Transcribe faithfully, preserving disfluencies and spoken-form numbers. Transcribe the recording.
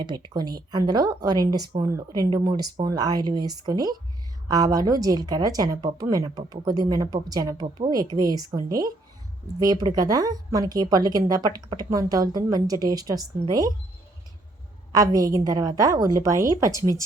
పెట్టుకొని అందులో రెండు స్పూన్లు రెండు మూడు స్పూన్లు ఆయిల్ వేసుకొని ఆవాలు, జీలకర్ర, శనగపప్పు, మినపప్పు, కొద్దిగా మినపప్పు శనగపప్పు ఎక్కువ వేసుకోండి. వేపుడు కదా, మనకి పళ్ళు కింద పటక పటక మన తగులుతుంది, మంచి టేస్ట్ వస్తుంది. అవి వేగిన తర్వాత ఉల్లిపాయ, పచ్చిమిర్చి.